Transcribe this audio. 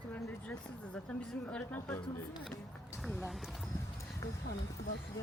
Ben de ücretsizdi zaten. Bizim öğretmen kartımız var ya. Ben.